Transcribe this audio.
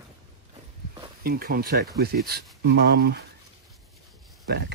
In contact with its mum back.